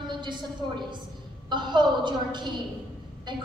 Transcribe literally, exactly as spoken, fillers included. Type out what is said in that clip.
Religious authorities, "Behold your king." They